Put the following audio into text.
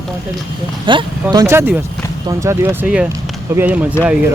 હે, 3-4 દિવસ, 3-4 દિવસ થઈ ગયા તો બી આજે મજા આવી ગઈ.